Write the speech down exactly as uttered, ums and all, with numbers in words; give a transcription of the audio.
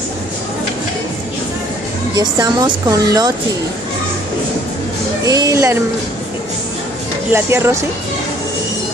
Ya estamos con Loti. Y la, la tía Rosy.